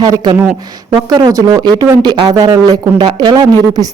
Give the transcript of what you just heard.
నిహారికను ఒక్క రోజులో ఎటువంటి ఆధారాలు లేకుండా ఎలా నిరూపిస్తారు?